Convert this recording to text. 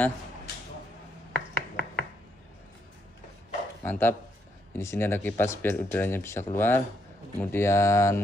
Mantap. Di sini ada kipas biar udaranya bisa keluar. Kemudian